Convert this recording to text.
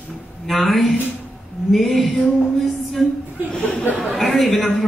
Nihilism? I don't even know how to